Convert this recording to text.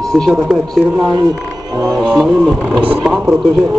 Slyšel takové přirovnání s malým spa, protože